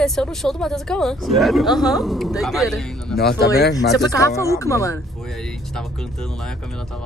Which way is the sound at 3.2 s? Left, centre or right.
Left.